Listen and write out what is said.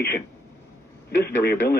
This variability.